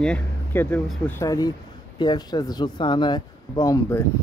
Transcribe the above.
Kiedy usłyszeli pierwsze zrzucane bomby.